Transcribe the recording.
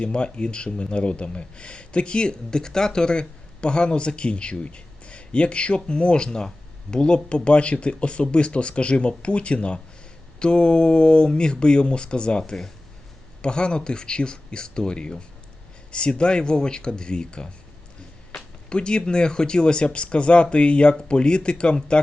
Всіма іншими народами. Такі диктатори погано закінчують. Якщо б можна було б побачити особисто, скажімо, Путіна, то міг би йому сказати: "Погано ти вчив історію. Сідай, Вовочка, двійка". Подібне хотілося б сказати як політикам, так.